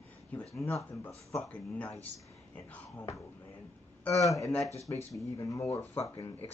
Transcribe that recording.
He was nothing but fucking nice and humble, man. And that just makes me even more fucking